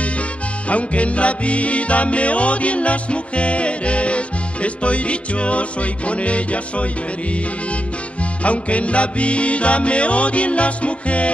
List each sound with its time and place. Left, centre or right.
0.7 s music: left
8.5 s music: left